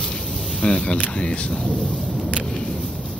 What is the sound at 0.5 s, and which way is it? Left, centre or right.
Speech, left.